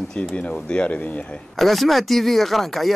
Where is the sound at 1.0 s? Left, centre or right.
Left.